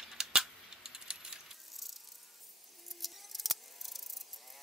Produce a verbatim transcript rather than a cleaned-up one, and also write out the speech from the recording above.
(no speech)